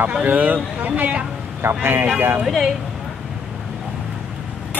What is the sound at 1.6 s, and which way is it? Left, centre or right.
Speech, right.